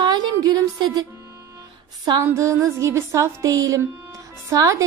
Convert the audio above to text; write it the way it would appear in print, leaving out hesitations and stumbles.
Salim gülümsedi. Sandığınız gibi saf değilim. Sadece